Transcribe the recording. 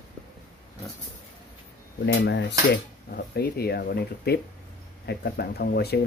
Anh em xem hợp ý thì gọi điện trực tiếp hay các bạn thông qua số.